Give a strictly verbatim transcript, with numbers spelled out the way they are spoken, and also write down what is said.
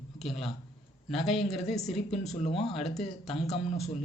ஓகேங்களா? நகைங்கிறது சிரிப்புன்னு சொல்லுவோம். அடுத்து தங்கம்னு சொல்லி.